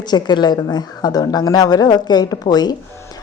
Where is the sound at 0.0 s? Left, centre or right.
Centre.